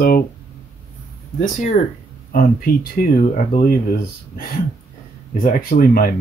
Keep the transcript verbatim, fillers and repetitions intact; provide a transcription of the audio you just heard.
So this here on P two, I believe, is is actually my